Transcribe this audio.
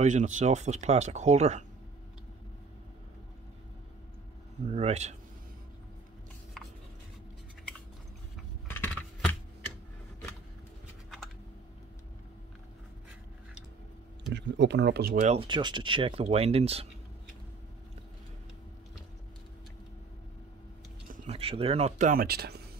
Housing itself, this plastic holder. Right. I'm just going to open it up as well, just to check the windings. Make sure they're not damaged.